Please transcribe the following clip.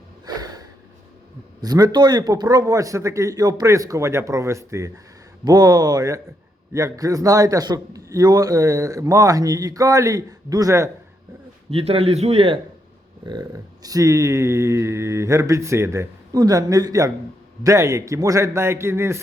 З метою попробувати все-таки і оприскування провести. Бо, як знаєте, що магній і калій дуже нейтралізує всі гербіциди. Ну, не, як, деякі, може, на які не.